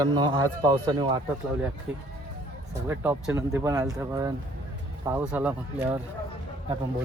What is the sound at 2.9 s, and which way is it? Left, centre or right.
A man's voice, centre.